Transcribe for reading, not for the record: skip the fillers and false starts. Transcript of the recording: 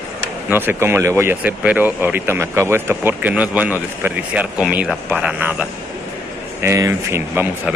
No sé cómo le voy a hacer, pero ahorita me acabo esto porque no es bueno desperdiciar comida para nada. En fin, vamos a ver.